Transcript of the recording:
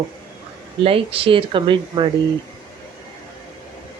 Like, share, comment ಮಾಡಿ.